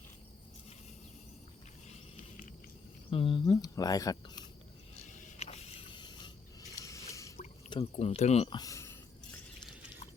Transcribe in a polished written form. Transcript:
หลายคัก ทั้งกุ้งทั้ง